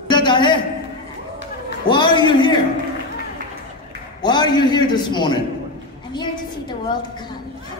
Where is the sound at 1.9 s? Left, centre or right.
Centre.